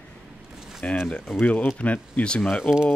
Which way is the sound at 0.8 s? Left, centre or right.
Left.